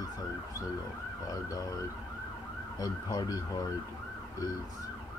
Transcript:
27% off $5, and Party Hard is